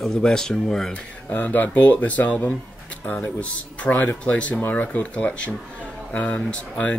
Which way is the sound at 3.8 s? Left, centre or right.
Left.